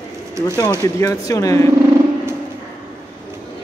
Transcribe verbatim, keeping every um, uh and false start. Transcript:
Riportiamo qualche dichiarazione.